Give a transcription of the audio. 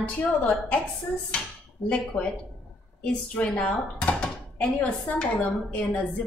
Until the excess liquid is drained out, and you assemble them in a.